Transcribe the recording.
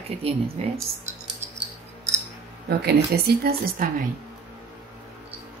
Que tienes, ¿ves? Lo que necesitas están ahí.